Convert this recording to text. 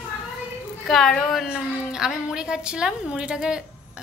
কারণ আমি মুড়ি খাচ্ছিলাম, মুড়িটাকে।